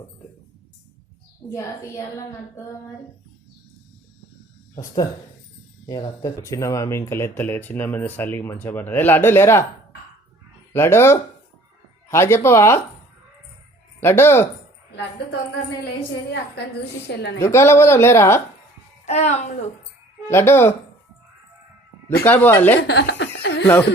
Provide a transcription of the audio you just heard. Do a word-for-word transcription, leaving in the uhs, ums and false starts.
Gas ఇయ్యాలని వస్తుందా మరి? వస్తా, ఇలా వస్తా. చిన్న మామి ఇంకా లేత్తలేదు. చిన్న మంది చలికి మంచిగా పడ్డది. ఏ లడ్డు లేరా? లడ్డు, హాయ్ చెప్పవా లడ్డు? లడ్డు తొందరనే లేచేది, అక్కని చూసి చెల్లనే. దుకాణంలో పోదాం లేరా? అమ్ములు. లడ్డు, దుకాణం పోవాలి.